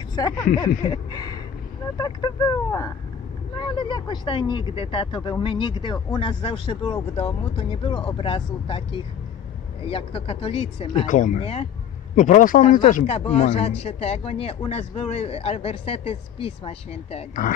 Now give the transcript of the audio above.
Chcemy. No tak to było. No ale jakoś tak nigdy tato był. My nigdy, u nas zawsze było w domu, to nie było obrazu takich, jak to katolicy mają, Ikony. Nie? Ну, православні теж Tam Matka Boża маємо. Czy tego, nie. U nas były wersety z Pisma Świętego.